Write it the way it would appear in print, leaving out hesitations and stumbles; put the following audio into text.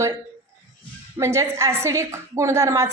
म्हणजेच ॲसिडिक गुणधर्माचा.